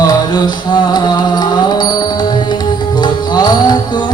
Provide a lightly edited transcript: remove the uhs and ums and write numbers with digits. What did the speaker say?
ভরসায় কোথা।